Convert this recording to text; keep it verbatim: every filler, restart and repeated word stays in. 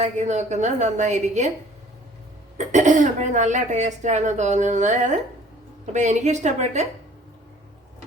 ഉണ്ടാക്കി നോക്കുന്നത് നന്നായിരിക്കും. അപ്പോൾ നല്ല ടേസ്റ്റാണ് തോന്നുന്നത്. അപ്പോൾ എനിക്കിഷ്ടപ്പെട്ട്.